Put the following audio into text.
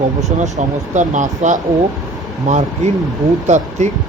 গবেষণা সংস্থা নাসা ও মার্কিন ভূতাত্ত্বিক।